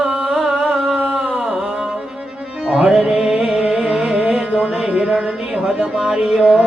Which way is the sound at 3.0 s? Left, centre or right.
Centre.